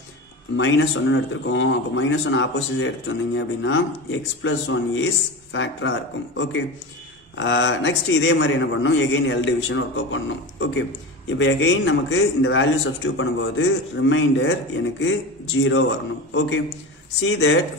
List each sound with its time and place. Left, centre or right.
0.6 s a man's voice: left